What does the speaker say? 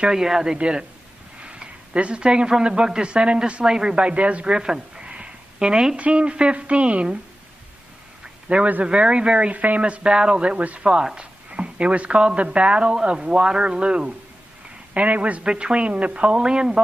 Show you how they did it. This is taken from the book Descent into Slavery by Des Griffin. In 1815, there was a very, very famous battle that was fought. It was called the Battle of Waterloo. And it was between Napoleon